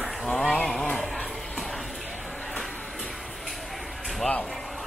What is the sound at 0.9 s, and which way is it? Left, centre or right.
Music, centre.